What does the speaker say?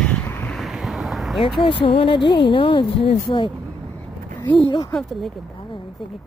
Your choice on what I do, you know? It's just like, you don't have to make it bad or anything.